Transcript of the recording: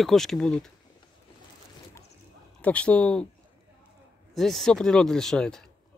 Кошки будут. Так что здесь все природа решает.